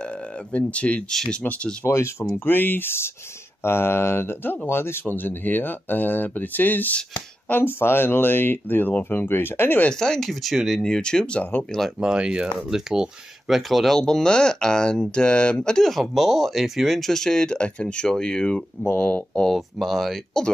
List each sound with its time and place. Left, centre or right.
0.0 s speech: left
1.9 s speech: left
2.3 s speech: left
9.8 s speech: centre
10.4 s speech: centre
10.8 s speech: centre
12.0 s speech: centre
13.9 s speech: centre
15.8 s speech: centre
17.1 s speech: centre; by 19.4 s left
19.5 s speech: centre